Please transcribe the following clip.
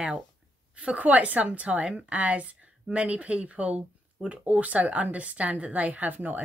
Out for quite some time, as many people would also understand that they have not.